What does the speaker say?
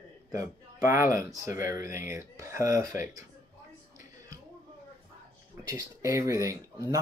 The balance of everything is perfect. Just everything.